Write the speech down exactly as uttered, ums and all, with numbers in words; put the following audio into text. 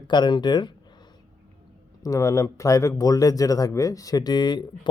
কারেন্টের মানে flyback voltage যেটা থাকবে সেটি।